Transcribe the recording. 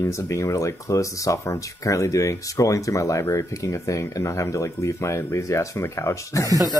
Of being able to like close the software I'm currently doing, scrolling through my library, picking a thing, and not having to like leave my lazy ass from the couch.